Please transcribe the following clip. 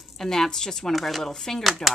And that's just one of our little finger